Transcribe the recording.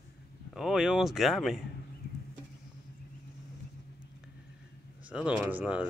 Oh, you almost got me. This other one's not as